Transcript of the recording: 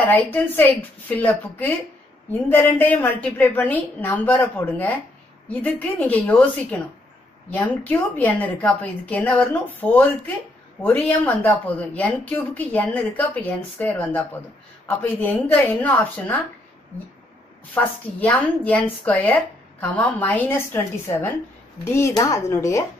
Right hand side ஃபில்லப்புக்கு இந்த ரெண்டையும் multiply பண்ணி நம்பரை போடுங்க. இதுக்கு நீங்க யோசிக்கணும். M cube n இருக்கு, அப்ப இதுக்கு என்ன வரணும்? 4க்கு ஒரு எம் வந்தா போதும். என் கியூபுக்கு என் இருக்கு, அப்ப என் ஸ்கொயர் வந்தா போதும். அப்ப இது எங்க என்ன ஆப்ஷனா, first m n square comma minus 27 D தான் அதனுடைய.